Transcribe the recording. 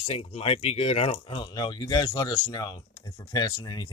Think might be good. I don't know. You guys let us know if we're passing anything.